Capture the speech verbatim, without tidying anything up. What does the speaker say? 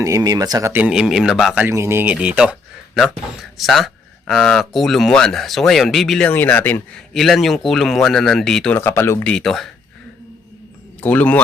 millimeter at saka ten millimeter na bakal yung hinihingi dito, no? Sa uh, column one. So ngayon, bibilangin natin ilan yung column one na nandito, nakapaloob dito. Column one.